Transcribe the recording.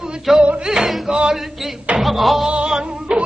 저리 갈지 광한루.